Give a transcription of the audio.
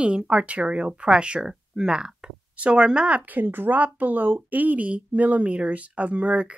Arterial pressure, MAP. So our MAP can drop below 80 millimeters of mercury.